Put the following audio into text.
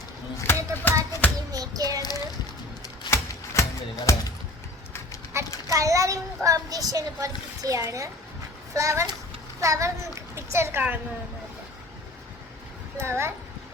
ഇന്നത്തെ പാട്ട് മേക്കാണ്. Colouring competition പഠിപ്പിച്ചാണ്. Flower picture കാണുന്നത്. ഫ്ലവർ.